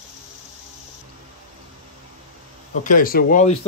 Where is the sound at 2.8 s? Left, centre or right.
Left.